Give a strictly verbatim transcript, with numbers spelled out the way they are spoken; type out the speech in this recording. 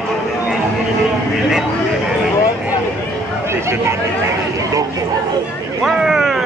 Ouais.